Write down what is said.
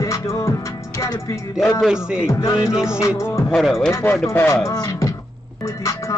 That boy said you ain't this shit. Hold up, wait for it to pause.